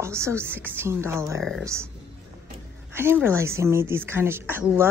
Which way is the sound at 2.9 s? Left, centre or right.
Centre.